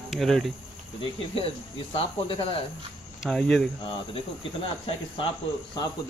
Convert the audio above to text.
Ready. तो देखिए फिर ये सांप कौन देखा था? हाँ ये देखा। हाँ तो देखो कितना अच्छा है कि सांप को।